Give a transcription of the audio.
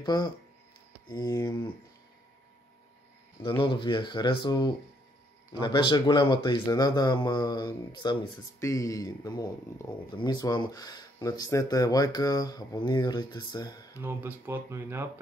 И дано да ви е харесал. Не беше голямата изненада, ама сам ми се спи и не мога много да мисля, ама натиснете лайка, абонирайте се. Но безплатно и няма.